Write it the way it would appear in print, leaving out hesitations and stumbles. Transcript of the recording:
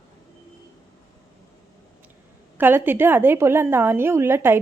கலத்திட்டு அதே போல் அந்த ஆணியை உள்ளே டைட்.